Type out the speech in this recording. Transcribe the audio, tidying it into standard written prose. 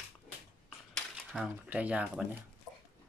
Hàng tre già các bạn nhé.